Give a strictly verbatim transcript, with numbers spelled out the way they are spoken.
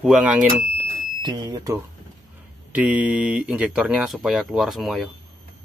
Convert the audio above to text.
Buang angin di aduh, di injektornya supaya keluar semua ya.